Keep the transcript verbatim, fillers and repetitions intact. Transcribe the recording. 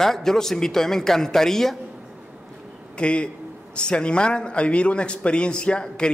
Yo los invito, a mí me encantaría que se animaran a vivir una experiencia querida.